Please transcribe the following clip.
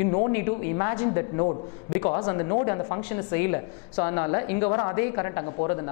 You no need to imagine that node, because அந்த node அந்த ஃபங்க்ஷனை செய்யல. ஸோ அதனால் இங்கே வர அதே கரண்ட் அங்கே போகிறதுனால.